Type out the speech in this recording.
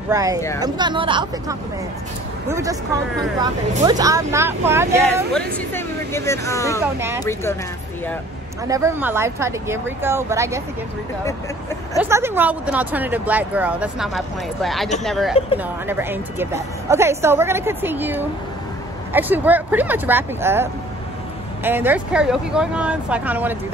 Right. Yeah. And we got a lot of outfit compliments. We were just called punk rockers, which I'm not fond of. Yes. What did she say we were giving? Rico Nasty. Rico Nasty, yeah. I never in my life tried to give Rico, but I guess it gives Rico. There's nothing wrong with an alternative black girl. That's not my point, but I just never, you know, I never aimed to give that. Okay, so we're gonna continue. Actually, we're pretty much wrapping up, and there's karaoke going on, so I kind of want to do that.